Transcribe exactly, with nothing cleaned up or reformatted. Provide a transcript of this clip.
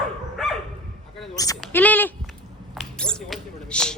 ಇಲ್ಲಿ ಇಲ್ಲಿ.